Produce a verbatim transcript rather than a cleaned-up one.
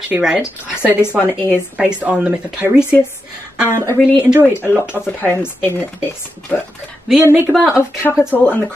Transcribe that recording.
Actually read. So this one is based on the myth of Tiresias, and I really enjoyed a lot of the poems in this book. The Enigma of Capital and the